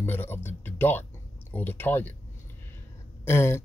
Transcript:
Of the dart or the target. And